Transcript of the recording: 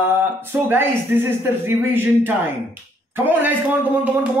So guys, this is the revision time. Come on guys, come on, come on, come on, come on.